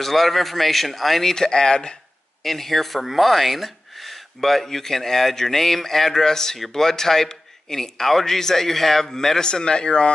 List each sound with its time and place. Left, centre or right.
0.0 s speech: centre
1.3 s speech: centre
2.4 s speech: centre
9.4 s speech: left